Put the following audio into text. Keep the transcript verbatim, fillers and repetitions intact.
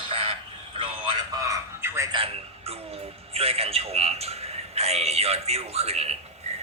มารอแล้วก็ช่วยกันดูช่วยกันชม ให้ยอดวิวขึ้น